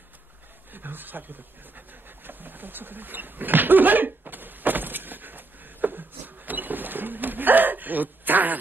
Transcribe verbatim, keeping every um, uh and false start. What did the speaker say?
Puttana!